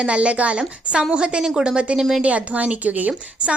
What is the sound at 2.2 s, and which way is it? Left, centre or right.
Speech, right.